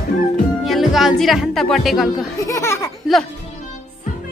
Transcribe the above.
यहाँ लुगा अल्झिरह नि त बर्थडे गर्लको। ल।